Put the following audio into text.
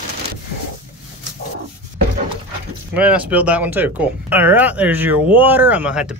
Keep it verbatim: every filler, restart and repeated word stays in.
Man, I spilled that one too. Cool. All right, there's your water. I'm gonna have to